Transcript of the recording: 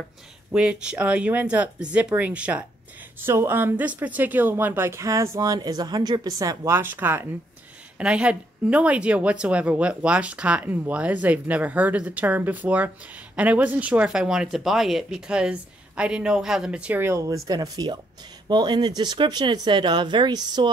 Which you end up zippering shut. So this particular one by Caslon is 100% wash cotton. And I had no idea whatsoever what washed cotton was. I've never heard of the term before. And I wasn't sure if I wanted to buy it because I didn't know how the material was going to feel. Well, in the description it said very soft.